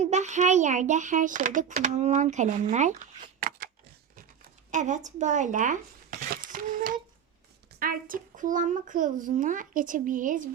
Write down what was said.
Her yerde, her şeyde kullanılan kalemler. Evet, böyle. Şimdi artık kullanma kılavuzuna geçebiliriz.